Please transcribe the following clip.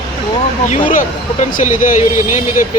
ಇವರ ಪೊಟೆನ್ಷಿಯಲ್ ಇದೆ, ಇವರಿಗೆ ನೇಮ್ ಇದೆ.